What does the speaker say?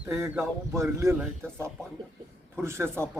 ते हे गाव भरलेलं आहे त्या सापानं, फुरशे सापा.